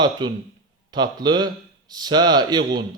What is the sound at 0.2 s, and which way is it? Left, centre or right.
Speech, centre.